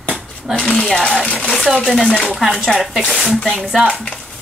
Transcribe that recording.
Let me get this open and then we'll kind of try to fix some things up.